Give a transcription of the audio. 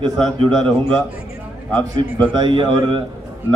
के साथ जुड़ा रहूंगा। आप सिर्फ बताइए और।